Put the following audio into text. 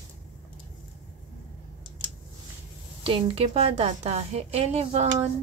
10 के बाद आता है 11।